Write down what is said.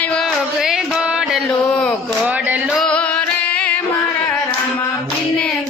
આવ્યો કે ગોડલો ગોડલો રે, મારા રામા પીને.